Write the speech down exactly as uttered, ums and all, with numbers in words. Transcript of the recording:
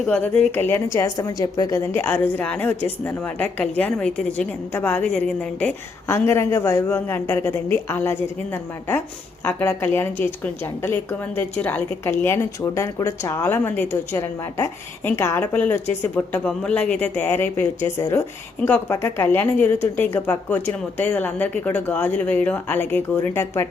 గోదాదేవి కళ్యాణం చేస్తామని చెప్పారు కదండి, ఆ రోజు రానే వచ్చేసింది అనమాట. కళ్యాణం అయితే నిజంగా ఎంత బాగా జరిగిందంటే అంగరంగ వైభవంగా అంటారు కదండి, అలా జరిగిందనమాట. అక్కడ కళ్యాణం చేసుకుని జంటలు ఎక్కువ మంది వచ్చారు. అలాగే కళ్యాణం చూడడానికి కూడా చాలా మంది అయితే వచ్చారనమాట. ఇంకా ఆడపిల్లలు వచ్చేసి బుట్ట బొమ్మల్లాగా అయితే తయారైపోయి వచ్చేసారు. ఇంకా ఒక పక్క కళ్యాణం జరుగుతుంటే ఇంకా పక్క వచ్చిన ముత్తైదులందరికీ కూడా గాజులు వేయడం, అలాగే గోరింటాకు పెట్టడం.